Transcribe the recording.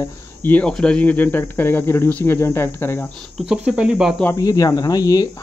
ये oxidising agent act करेगा कि reducing agent act करेगा। तो सबसे पहली बात तो आप ये ध्यान रखना, ये